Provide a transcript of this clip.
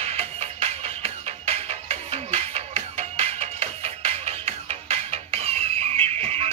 (no speech)